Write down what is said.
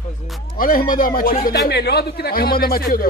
Olha a irmã da Matilda ali. Tá melhor do que naquela A irmã da Matilda.